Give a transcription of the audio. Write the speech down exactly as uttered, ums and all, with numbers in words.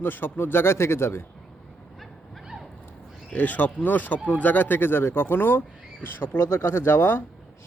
স্বপ্ন জায়গায় থেকে যাবে, এই স্বপ্ন স্বপ্ন জায়গায় থেকে যাবে, কখনো এই সফলতার কাছে যাওয়া।